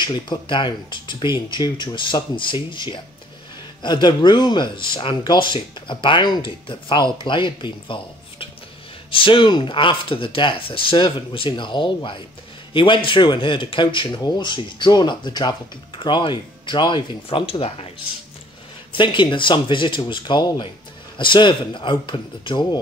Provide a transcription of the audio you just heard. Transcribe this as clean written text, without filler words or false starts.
Put down to being due to a sudden seizure. The rumours and gossip abounded that foul play had been involved. Soon after the death, a servant was in the hallway. He went through and heard a coach and horses drawn up the gravelled drive in front of the house. Thinking that some visitor was calling, a servant opened the door.